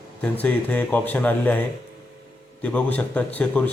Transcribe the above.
त्यांचं इथे एक ऑप्शन आलेले आहे, ते बघू शकता, चेक करू.